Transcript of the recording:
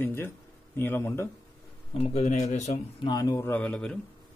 Inch നീളമുണ്ട്. നമുക്കിതിന് ഏകദേശം 400 രൂപ വില വരും.